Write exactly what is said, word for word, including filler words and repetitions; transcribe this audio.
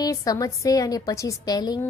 સમજશે અને પછી સ્પેલિંગ.